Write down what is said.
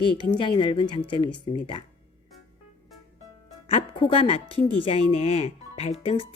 굉장히 넓은 장점이 있습니다. 앞코가 막힌 디자인에 발등.